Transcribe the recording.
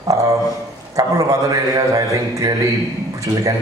Couple of other areas, I think clearly, which is again